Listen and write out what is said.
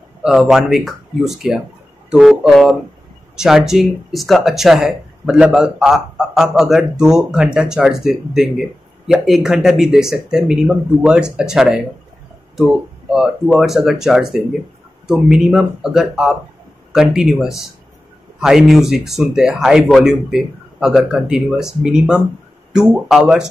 1 week use किया। तो charging इसका अच्छा है, मतलब आप अगर 2 घंटा चार्ज देंगे या 1 घंटा भी दे सकते हैं, मिनिमम 2 आवर्स अच्छा रहेगा। तो 2 आवर्स अगर चार्ज देंगे तो मिनिमम अगर आप continuous high music सुनते हैं हाई वॉल्यूम पे, अगर continuous minimum 2 hours.